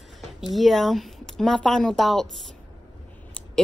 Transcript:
Yeah, my final thoughts.